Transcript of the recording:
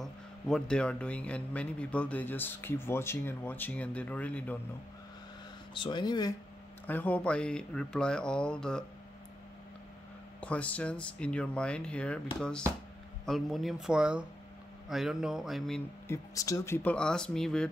what they are doing, and many people, they just keep watching and watching and they really don't know. So anyway, I hope I reply all the questions in your mind here, because aluminum foil, I don't know, I mean, if still people ask me where